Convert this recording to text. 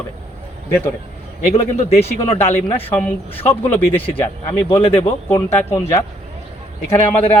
ভেতরে। এগুলো কিন্তু দেশি কোনো ডালিম না, সবগুলো বিদেশি জাত। আমি বলে দেব কোনটা কোন জাত। এখানে আমাদের।